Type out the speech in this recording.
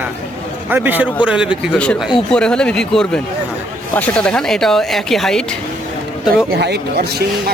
মানে 20-এর উপরে হলে বিক্রি করবো। 20-এর উপরে হলে বিক্রি করবেন। পাশেটা দেখান, এটাও একই হাইট, তবে হাইট আর শিং।